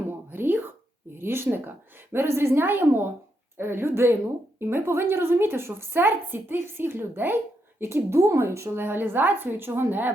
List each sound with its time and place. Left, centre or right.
0.1 s whispering: right
1.2 s a woman's voice: right
2.1 s speech: right
2.6 s a woman's voice: right
8.8 s a woman's voice: right